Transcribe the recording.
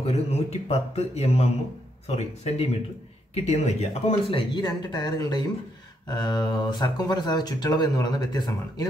ഒരു 110 mm, sorry, centimetre കിട്ടിയെന്ന് വയ്ക്കുക. അപ്പോൾ മനസ്സിലായി, ഈ രണ്ട് ടയറുകളുടെയും സർക്കംഫറൻസ് ആ ചുറ്റളവ് എന്ന് പറയുന്നത് വ്യത്യസ്തമാണ്. ഇനി.